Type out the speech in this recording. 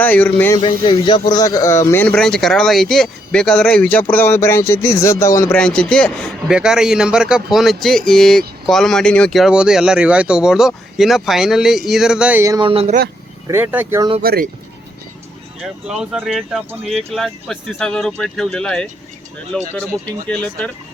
ಇವ್ರ main branch ವಿಜಾಪುರದಾಗ, main branch ಕರಾಳದಾಗ ಐತಿ. ಬೇಕಾದ್ರೆ ವಿಜಾಪುರದಾಗ ಒಂದು ಬ್ರಾಂಚ್ ಐತಿ, ಜದ್ದಾಗ ಒಂದು ಬ್ರಾಂಚ್ ಐತಿ. ಬೇಕಾದ್ರೆ ಈ ನಂಬರ್ಗೆ ಫೋನ್ ಹಚ್ಚಿ, ಈ ಕಾಲ್ ಮಾಡಿ ನೀವು ಕೇಳ್ಬೋದು, ಎಲ್ಲ ರಿವೈವ್ ತೊಗೋಬೋದು. ಇನ್ನು ಫೈನಲಿ ಇದ್ರದ ಏನು ಮಾಡೋಣ ಅಂದ್ರೆ ರೇಟ ಕೇಳೋಣ ಬರ್ರಿ. या प्लावचा रेट आपण 1,35,000 रुपये ठेवलेला आहे. तर लवकर बुकिंग केलं तर.